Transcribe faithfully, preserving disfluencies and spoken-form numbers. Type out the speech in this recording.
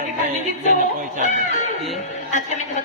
पैसा. आज.